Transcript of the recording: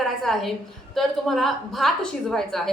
करायचं आहे तर तुम्हाला भात शिजवायचा आहे.